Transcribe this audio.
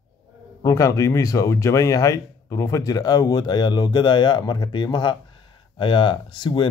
Dhulkan qiimihiisa waa uu jaban yahay, duruufo jira awgood ayaa loo gadayaa. Marka qiimaha ayaa si weyn.